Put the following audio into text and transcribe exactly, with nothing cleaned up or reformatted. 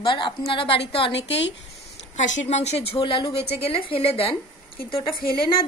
আপনারা বাড়িতে অনেকেই খাসির মাংসের ঝোল আলু বেঁচে গেলে ফেলে দেন, কিন্তু ওটা ফেলে না।